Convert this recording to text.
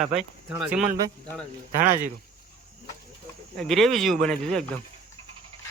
ભાઈ ચિમનભાઈ, ધાણા જીરું ગ્રેવી જેવું બનાવી દીધું એકદમ.